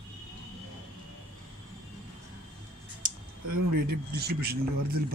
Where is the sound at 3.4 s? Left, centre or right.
Right.